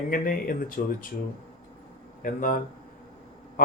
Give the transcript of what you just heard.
എങ്ങനെ എന്ന് ചോദിച്ചു. എന്നാൽ.